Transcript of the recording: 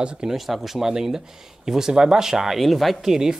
Que não está acostumado ainda, e você vai baixar. Ele vai querer.